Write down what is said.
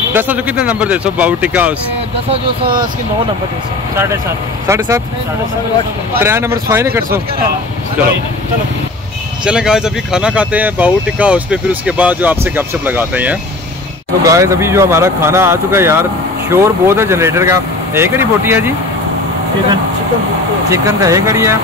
10 चो कितने नंबर देसो बाहू टिक्का हाउस? 10 चो असां इसकी 9 नंबर देसो। 7.5। 7.5? 3 नंबर सफाई ने करसो। चलो। चलें गाइस, अभी खाना खाते हैं बाहू टिक्का हाउस पे, फिर उसके बाद जो आपसे गपशप लगाते हैं। तो गाइस अभी जो हमारा खाना आ चुका है यार, शोर बहुत है जनरेटर का। एक ही बोटी है जी, चिकन। चिकन का एक ही है।